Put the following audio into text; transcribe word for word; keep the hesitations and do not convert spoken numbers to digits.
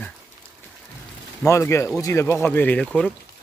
Molga o'zinglar baho beringlar ko'rib.